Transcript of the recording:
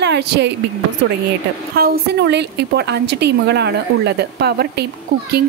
ആഴ്ചയായി big boss തുടങ്ങിയിട്ട്. ഹൗസിനുള്ളിൽ ഇപ്പോൾ 5 ടീമുകളാണ് ഉള്ളത്. Power team, cooking